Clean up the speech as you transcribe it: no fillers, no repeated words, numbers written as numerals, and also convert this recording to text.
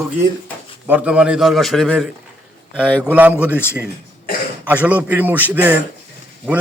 ফকির বর্তমানে দরগা শরীফের গোলাম গদিল। আসলে পীর মুর্শিদের গুণে।